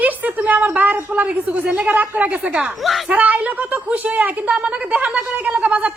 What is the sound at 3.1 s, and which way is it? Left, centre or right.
A woman's voice, right.